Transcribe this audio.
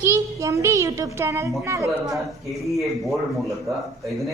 MD YouTube channel 4. ಮಕ್ಕಳನ್ನ KEA board ಮೂಲಕ ಐದನೇ.